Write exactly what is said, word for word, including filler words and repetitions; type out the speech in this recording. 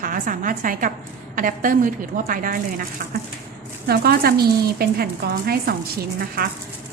สามารถใช้กับอะแดปเตอร์มือถือทั่วไปได้เลยนะคะ แล้วก็จะมีเป็นแผ่นกรองให้ สอง ชิ้นนะคะ